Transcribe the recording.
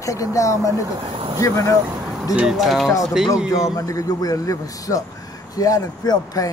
Taking down, my nigga, giving up. Then your lifestyle's a blowjob, my nigga. Your way of living suck. See, I done felt pain.